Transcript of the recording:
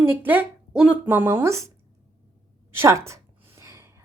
Kesinlikle unutmamamız şart.